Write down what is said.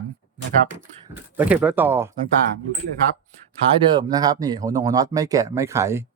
นะครับ ตะเข็บรอยต่อต่างๆดูได้เลยครับ ท้ายเดิมนะครับ นี่หัวนงหัวน็อตไม่แกะไม่ไข